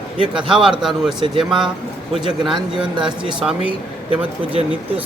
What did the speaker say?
એ કથા વાર્તાનું હશે, જેમાં પૂજ્ય જ્ઞાનજીવનદાસજી સ્વામી તેમજ પૂજ્ય નિત્ય